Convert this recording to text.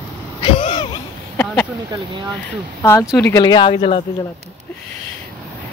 आंसू निकल गए, आंसू आंसू निकल गए आग जलाते जलाते।